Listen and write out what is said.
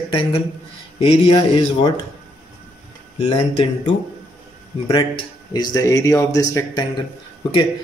Rectangle. Area is what? Length into breadth is the area of this rectangle. Okay.